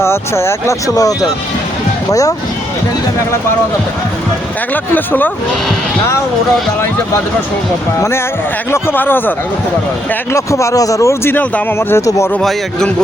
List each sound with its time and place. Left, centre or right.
0.0 s speech: left
4.7 s speech: left
7.9 s speech: left
10.3 s speech: left
12.4 s a man's voice: centre